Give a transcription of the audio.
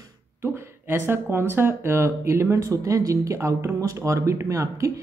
तो ऐसा कौन सा एलिमेंट्स होते हैं जिनके outer most orbit में आपके